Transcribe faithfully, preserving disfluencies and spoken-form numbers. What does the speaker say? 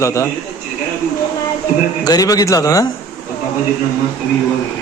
होता? घरी बघितला होता ना?